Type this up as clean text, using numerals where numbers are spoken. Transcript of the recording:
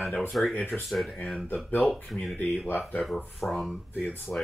And I was very interested in the built community left over from the enslaved.